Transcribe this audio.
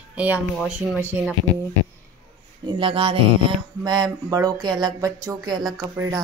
ये हम washing machine अपनी लगा रहे हैं। मैं बड़ों के अलग, बच्चों के अलग कपड़े डाल।